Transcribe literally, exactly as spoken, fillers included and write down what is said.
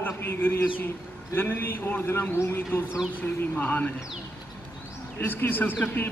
अपि गरीयसी, जननी और जन्मभूमि तो स्वर्ग से भी महान है। इसकी संस्कृति।